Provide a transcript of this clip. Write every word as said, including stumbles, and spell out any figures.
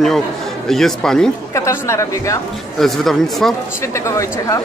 Jest pani? Katarzyna Rabiega. Z wydawnictwa? Świętego Wojciecha.